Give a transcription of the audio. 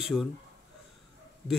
The